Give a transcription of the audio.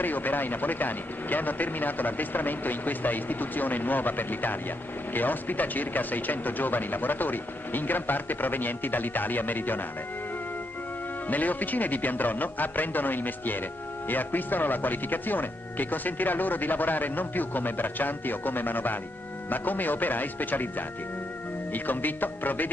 Operai napoletani che hanno terminato l'addestramento in questa istituzione nuova per l'Italia, che ospita circa 600 giovani lavoratori, in gran parte provenienti dall'Italia meridionale. Nelle officine di Biandronno apprendono il mestiere e acquistano la qualificazione che consentirà loro di lavorare non più come braccianti o come manovali, ma come operai specializzati. Il convitto provvede